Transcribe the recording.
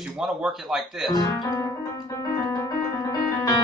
You want to work it like this.